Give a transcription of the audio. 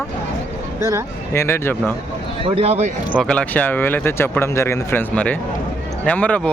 ఏం రేట్ చెప్పినావు? 150. 1,50,000 అయితే చెప్పడం జరిగింది ఫ్రెండ్స్. మరి నెంబర్.